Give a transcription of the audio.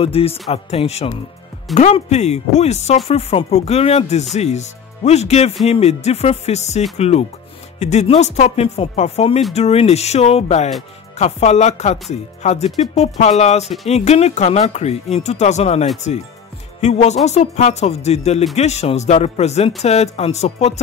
Everybody's attention. Grand P, who is suffering from progeria disease, which gave him a different physique look, he did not stop him from performing during a show by Kafala Kati at the People Palace in Guinea-Conakry in 2019. He was also part of the delegations that represented and supported